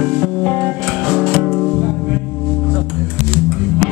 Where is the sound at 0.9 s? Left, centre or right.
Centre.